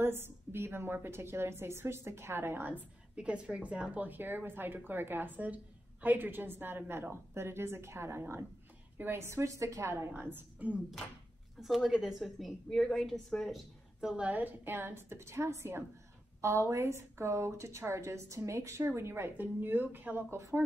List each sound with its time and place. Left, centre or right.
0.0 s speech: right
3.2 s a woman's voice: centre; by 10.1 s right
10.1 s speech: right
11.6 s a woman's voice: centre
14.0 s a woman's voice: centre; by 20.6 s right